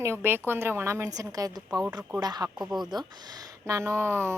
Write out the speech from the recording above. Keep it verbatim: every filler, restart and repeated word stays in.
ನೀವು ಬೇಕು ಅಂದರೆ ಒಣ ಮೆಣಸಿನ್ಕಾಯ್ದು ಪೌಡ್ರು ಕೂಡ ಹಾಕ್ಕೋಬೋದು. ನಾನು.